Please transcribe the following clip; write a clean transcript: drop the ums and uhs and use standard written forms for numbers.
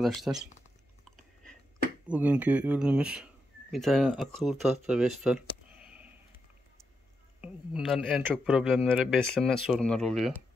Arkadaşlar, bugünkü ürünümüz bir tane akıllı tahta Vestel. Bunların en çok problemleri besleme sorunları oluyor.